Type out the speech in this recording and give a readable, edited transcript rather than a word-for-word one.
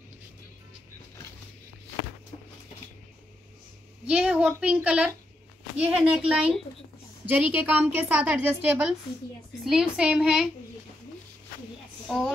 ये है hot pink colour, ये है नेकलाइन जरी के काम के साथ adjustable, sleeve same है। और।